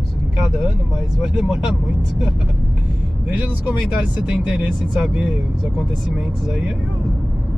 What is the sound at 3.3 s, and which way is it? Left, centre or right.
Speech, right.